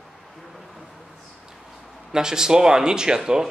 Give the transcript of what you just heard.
Naše slová ničia to,